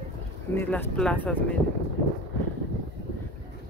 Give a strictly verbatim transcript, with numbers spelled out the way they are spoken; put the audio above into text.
Ni las plazas, miren.